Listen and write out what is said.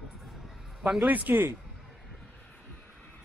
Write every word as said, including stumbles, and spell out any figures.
По-английски.